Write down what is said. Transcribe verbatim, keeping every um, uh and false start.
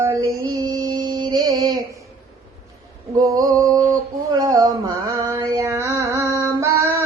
રે ગોકુળ માયા.